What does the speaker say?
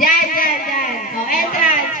Diyan, diyan, diyan. O, entrance.